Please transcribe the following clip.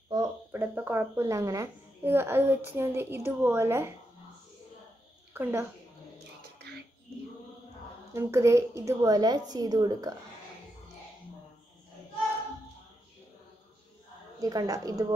അപ്പോൾ ഇവിടെ ഇപ്പോൾ കുഴപ്പമില്ല. അങ്ങനെ അത് വെച്ച് ഞാൻ ഇതുപോലെ കണ്ടോ, നമുക്കിത് ഇതുപോലെ ചെയ്ത് കൊടുക്കാം. ഇത് കണ്ടോ, ഇതുപോലെ.